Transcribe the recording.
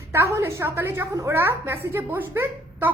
তাহলে সকালে যখন ওরা মেসেজে বসবে।